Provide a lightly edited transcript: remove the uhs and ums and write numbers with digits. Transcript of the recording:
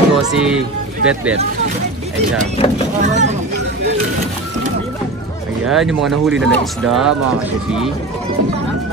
Ito si Betbet. Ayan siya. Ayan, yung mga nahuli na ng isda, mga ka-Shefi.